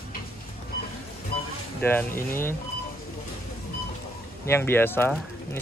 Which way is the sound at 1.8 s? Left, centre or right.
Centre.